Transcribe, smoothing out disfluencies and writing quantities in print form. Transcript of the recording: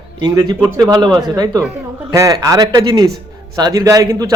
ইংরেজি পড়তে ভালোবাসে, তাই তো? হ্যাঁ, আর একটা জিনিস, সাজির গায়ে কিন্তু।